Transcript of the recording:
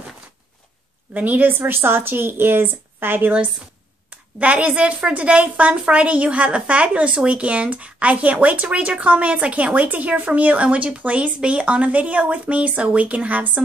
Vanitas Versace is fabulous. That is it for today. Fun Friday. You have a fabulous weekend. I can't wait to read your comments. I can't wait to hear from you. And would you please be on a video with me so we can have some